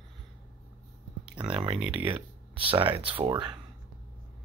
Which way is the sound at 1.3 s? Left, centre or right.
Right.